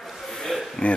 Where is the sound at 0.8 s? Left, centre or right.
Left.